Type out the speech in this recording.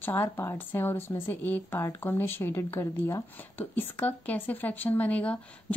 चार पार्ट्स हैं और उसमें से एक पार्ट को हमने शेडेड कर दिया, तो इसका कैसे फ्रैक्शन बनेगा?